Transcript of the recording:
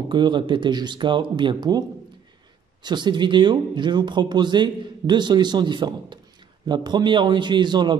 Que, répéter jusqu'à ou bien pour. Sur cette vidéo, je vais vous proposer deux solutions différentes. La première en utilisant la